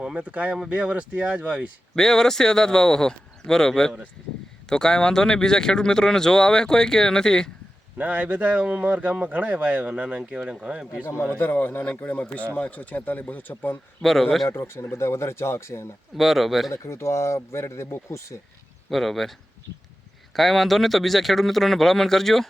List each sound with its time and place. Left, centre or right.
0.2 s speech: right
2.0 s speech: centre
7.9 s speech: right
11.3 s speech: left
12.0 s a man's voice: left
14.0 s speech: centre
14.6 s speech: left
16.1 s speech: centre
16.7 s speech: left
18.1 s speech: left
18.9 s speech: centre
20.3 s speech: centre